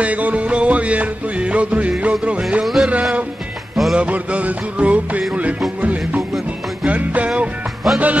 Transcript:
Con un ojo abierto y el otro medio cerrado. A la puerta de su ropero le pongan un buen candado. Cuando